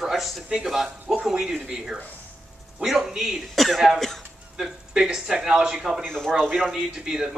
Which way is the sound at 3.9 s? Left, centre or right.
Centre.